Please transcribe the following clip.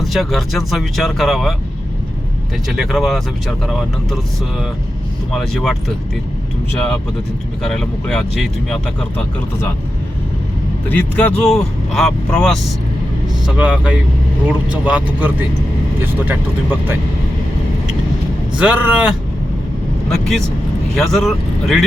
त्यांच्या घरच्यांचा विचार करावा, त्यांच्या लेकराबाळाचा विचार करावा, नंतरच तुम्हाला जे वाटतं ते तुमच्या पद्धतीने तुम्ही करायला मोकळे आहात, जे तुम्ही आता करतच आहात. तर इतका जो हा प्रवास सगळा काही रोडचा वाहतूक करते ते सुद्धा ट्रॅक्टर तुम्ही बघताय. जर नक्कीच ह्या जर रेडी.